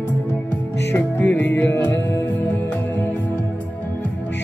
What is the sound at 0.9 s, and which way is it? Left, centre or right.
Music, left.